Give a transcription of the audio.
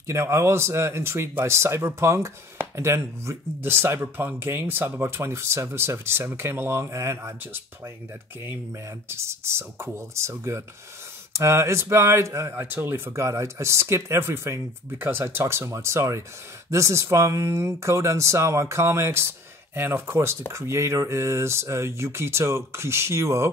You know, I was intrigued by Cyberpunk, and then the Cyberpunk game, Cyberpunk 2077 came along, and I'm just playing that game, man. Just, it's so cool. It's so good. It's by, I totally forgot. I skipped everything because I talk so much. Sorry. This is from Kodansha Comics, and of course the creator is Yukito Kishiro.